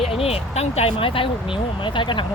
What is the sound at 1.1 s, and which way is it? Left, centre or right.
Speech, left.